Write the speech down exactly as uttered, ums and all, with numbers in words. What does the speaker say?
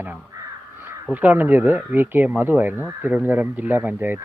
ഉദ്ഘാടനം ചെയ്തത് V K മധു ആയിരുന്നു, തിരുവനന്തപുരം ജില്ലാ പഞ്ചായത്ത്.